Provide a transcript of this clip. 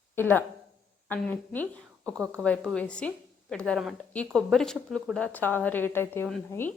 ఇలా అన్నింటినీ ఒక్కొక్క వైపు వేసి పెడతారన్నమాట. ఈ కొబ్బరి చెప్పులు కూడా చాలా రేట్ అయితే ఉన్నాయి.